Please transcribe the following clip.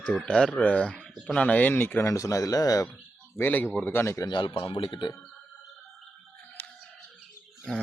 விட்டார். இப்போ நான் ஏன் நிற்கிறேன்னு சொன்னால், இதில் வேலைக்கு போகிறதுக்காக நிற்கிறேன் யாழ்ப்பாணம் விழிக்கிட்டு.